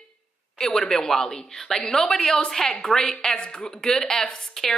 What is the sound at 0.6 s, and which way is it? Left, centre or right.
A woman's voice, centre.